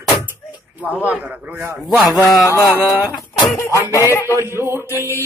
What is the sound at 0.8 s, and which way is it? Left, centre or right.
Speech, right.